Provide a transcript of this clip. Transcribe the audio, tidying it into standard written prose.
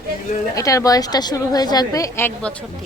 এটার বয়সটা শুরু হয়ে যাবে 1 বছর থেকে।